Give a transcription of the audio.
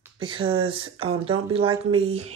Because don't be like me.